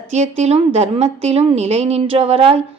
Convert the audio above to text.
சத்தியத்திலும் தர்மத்திலும் நிலை நின்றவராய்.